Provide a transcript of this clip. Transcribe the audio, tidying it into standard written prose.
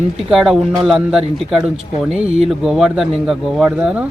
ఇంటికాడ ఉన్నోళ్ళందరూ ఇంటికాడ ఉంచుకొని వీళ్ళు గోవర్ధన్ ఇంకా గోవర్ధన్.